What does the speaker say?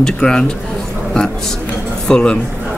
Underground. That's Fulham.